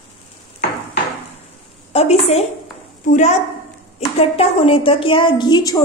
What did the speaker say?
अब इसे पूरा इकट्ठा होने तक या घी छोड़।